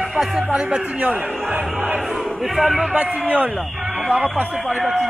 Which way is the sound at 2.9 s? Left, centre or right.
Right.